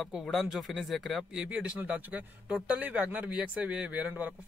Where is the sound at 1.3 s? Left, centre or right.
Centre.